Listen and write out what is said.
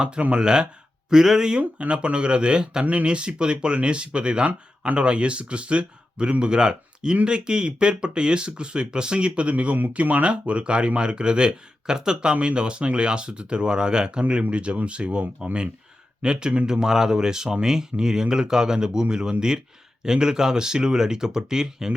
மாத்திரமல்ல, பிறரையும் என்ன பண்ணுகிறது? தன்னை நேசிப்பதைப் போல நேசிப்பதை தான் ஆண்டவராக இயேசு கிறிஸ்து விரும்புகிறார். இன்றைக்கு இப்பேற்பட்ட இயேசு கிறிஸ்துவை பிரசங்கிப்பது மிகவும் முக்கியமான ஒரு காரியமாக இருக்கிறது. கர்த்தர் தாமே இந்த வசனங்களை ஆசிரித்து தருவாராக. கண்களை மூடி ஜெபம் செய்வோம். ஆமென். நேற்றும் இன்றும் மாறாதவரே சுவாமி, நீர் எங்களுக்காக அந்த பூமியில் வந்தீர், எங்களுக்காக சிலுவையில் அடிக்கப்பட்டீர்.